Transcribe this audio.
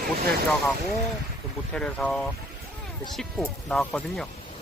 모텔 들어가고 모텔에서 씻고 나왔거든요.